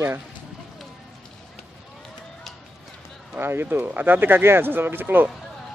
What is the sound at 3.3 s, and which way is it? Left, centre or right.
Speech, right.